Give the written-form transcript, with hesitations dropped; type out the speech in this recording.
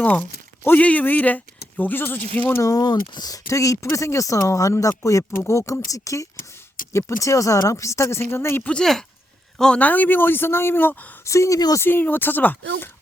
빙어. 얘 왜 이래? 여기 저수지 빙어는 되게 이쁘게 생겼어요. 아름답고 예쁘고 끔찍히 예쁜 채여사랑 비슷하게 생겼네. 이쁘지? 나영이 빙어 어딨어? 나영이 빙어. 수인이 빙어, 수인이 빙어 찾아봐.